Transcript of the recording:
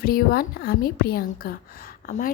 Everyone, আমি প্রিয়াঙ্কা। আমার।